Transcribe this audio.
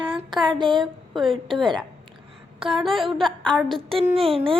ഞാൻ കടയിൽ പോയിട്ട് വരാം. കട ഇവിടെ അടുത്ത് തന്നെയാണ്.